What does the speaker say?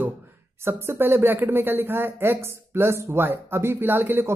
सबसे पहले ब्रैकेट में क्या लिखा है, x plus Y. अभी फिलहाल के लिए।